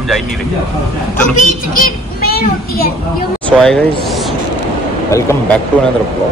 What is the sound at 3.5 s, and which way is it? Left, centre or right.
Speech, centre.